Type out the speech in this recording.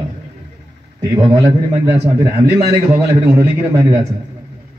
त्यही भगवान्लाई फेरि मानिरहेछौँ। फेरि हामीले मानेको भगवान्लाई फेरि उनीहरूले किन मानिरहेछन्?